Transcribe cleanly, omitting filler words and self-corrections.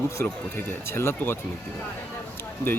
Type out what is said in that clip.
고급스럽고 되게 젤라또 같은 느낌이에요. 근데.